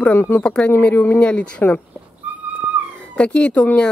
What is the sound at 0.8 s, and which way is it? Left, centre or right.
Speech, left.